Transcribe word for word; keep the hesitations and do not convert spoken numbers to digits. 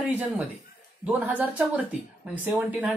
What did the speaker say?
रिजनमध्ये दोन हजारच्या वरती म्हणजे सेव्हन्टीन.